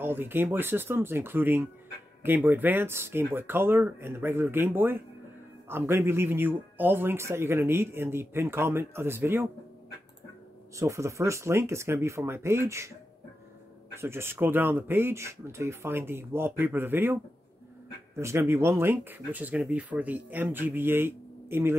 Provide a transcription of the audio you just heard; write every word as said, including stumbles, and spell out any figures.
All the Game Boy systems, including Game Boy Advance, Game Boy Color, and the regular Game Boy. I'm gonna be leaving you all the links that you're gonna need in the pinned comment of this video. So for the first link, it's gonna be for my page. So just scroll down the page until you find the wallpaper of the video. There's gonna be one link, which is gonna be for the M G B A emulator.